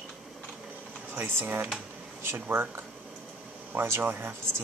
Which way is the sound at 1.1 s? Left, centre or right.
Right.